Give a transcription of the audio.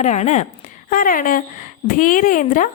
ആരാണ്? ധീരേന്ദ്ര